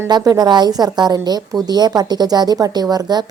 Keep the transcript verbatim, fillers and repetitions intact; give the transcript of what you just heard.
രണ്ടാം പിണറായി സർക്കാരിന്റെ പുതിയ പട്ടികജാതി പട്ടികവർഗ.